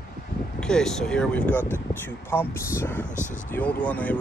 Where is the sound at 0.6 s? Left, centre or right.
Centre.